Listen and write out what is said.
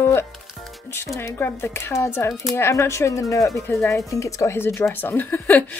I'm just going to grab the cards out of here. I'm not showing the note because I think it's got his address on.